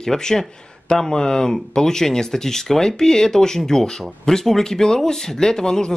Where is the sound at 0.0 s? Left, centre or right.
Centre.